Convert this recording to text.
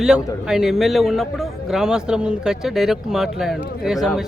ఆయన ఎమ్మెల్యే ఉన్నప్పుడు గ్రామస్తుల ముందుకు వచ్చి డైరెక్ట్ మాట్లాడండి ఏ సమస్య.